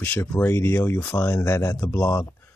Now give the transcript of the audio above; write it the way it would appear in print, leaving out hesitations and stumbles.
Bishop Radio. You'll find that at the blog.